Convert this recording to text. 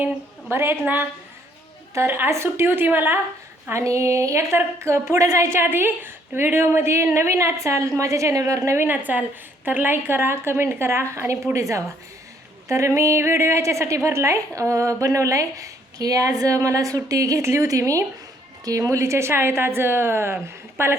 बरे आहेत ना? तर आज सुट्टी होती मला आणि एकतर पुढे जायच्या आधी व्हिडिओमध्ये नवीन असाल, माझ्या चॅनलवर नवीन असाल तर लाईक करा, कमेंट करा आणि पुढे जावा. तर मी व्हिडिओ ह्याच्यासाठी भरला आहे, बनवला आहे की आज मला सुट्टी घेतली होती मी, की मुलीच्या शाळेत आज पालक.